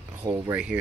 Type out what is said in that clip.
hole right here.